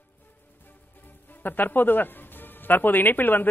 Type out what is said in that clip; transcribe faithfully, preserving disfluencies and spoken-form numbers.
Sir, தற்போது தற்போது இணைப்பில் வந்து.